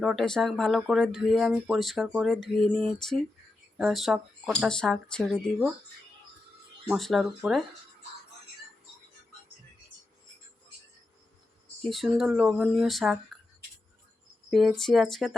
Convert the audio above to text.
লটে শাক ভালো করে ধুয়ে আমি পরিষ্কার করে ধুয়ে নিয়েছি। এবার সব কটা শাক ছেড়ে দিব মশলার উপরে। কি সুন্দর লোভনীয় শাক পেয়েছি আজকে।